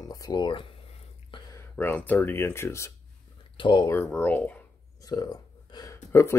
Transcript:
On the floor, around 30 inches tall overall. So hopefully.